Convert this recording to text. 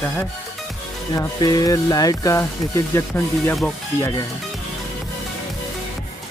है। यहाँ पे लाइट का एक एक जंक्शन दिया बॉक्स दिया गया है।